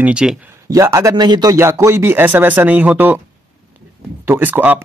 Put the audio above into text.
नीचे, या अगर नहीं तो या कोई भी ऐसा वैसा नहीं हो तो इसको आप।